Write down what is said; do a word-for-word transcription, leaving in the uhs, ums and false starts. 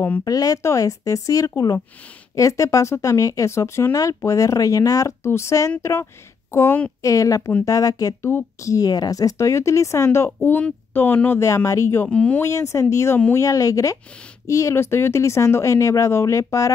Completo este círculo. Este paso también es opcional, puedes rellenar tu centro con eh, la puntada que tú quieras. Estoy utilizando un tono de amarillo muy encendido, muy alegre, y lo estoy utilizando en hebra doble para